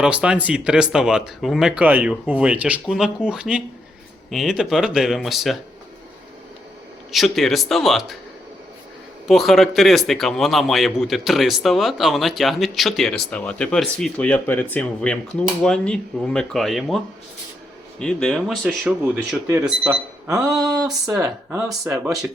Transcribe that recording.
В станції 300 Вт. Вмикаю витяжку на кухні. І тепер дивимося. 400 Вт. По характеристикам вона має бути 300 Вт, а вона тягне 400 Вт. Тепер світло я перед цим вимкнув в ванні, вмикаємо. І дивимося, що буде. 400. А, все, бачите.